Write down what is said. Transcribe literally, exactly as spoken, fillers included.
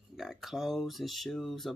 Got clothes and shoes.